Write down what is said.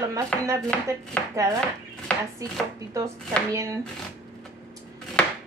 Lo más finamente picada, así cortitos también.